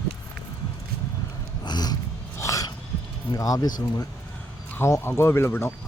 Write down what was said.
இங்கே office room, அகோபிலமடம்.